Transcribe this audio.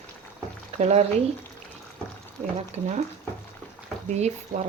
கிளறி இறக்குனா பீஃப்.